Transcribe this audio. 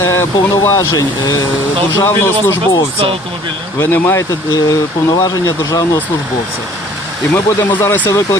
Повноважень державного службовця. Ви не маєте повноваження державного службовця. І ми будемо зараз викликати.